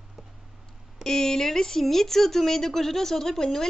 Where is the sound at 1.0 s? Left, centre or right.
Centre.